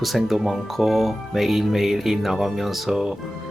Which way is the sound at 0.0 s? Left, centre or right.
Centre.